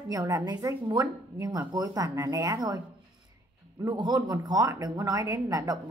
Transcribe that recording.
Nhiều lần anh rất muốn nhưng mà cô ấy toàn là né thôi. Nụ hôn còn khó, đừng có nói đến là động.